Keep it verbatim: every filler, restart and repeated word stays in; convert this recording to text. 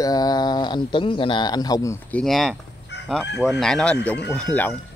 Anh Tuấn rồi nè, anh Hùng, chị Nga. Đó, quên nãy nói anh Dũng, quên lộn.